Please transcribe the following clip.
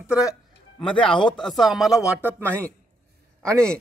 मध्ये आहोत असं आम्हाला वाटत नाही. आणि.